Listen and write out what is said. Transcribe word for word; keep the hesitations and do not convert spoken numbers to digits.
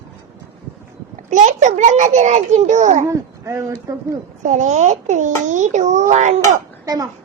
Plate శుభ్రంగా తినాలి చింటూ. సరే, three two one go.